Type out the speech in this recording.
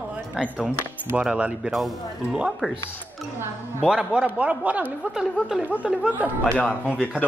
Ah, então bora lá liberar o Lopers. Vamos lá, vamos lá. Bora, bora, bora, bora. Levanta, levanta, levanta, levanta. Olha lá, vamos ver. Cadê